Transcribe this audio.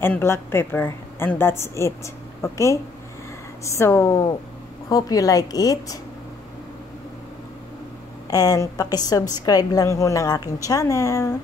And black pepper. And that's it. Okay? So, hope you like it. And paki-subscribe lang ho ng aking channel.